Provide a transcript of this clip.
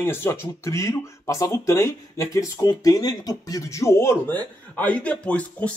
Assim, ó, tinha um trilho, passava o trem e aqueles containers entupidos de ouro, né? Aí depois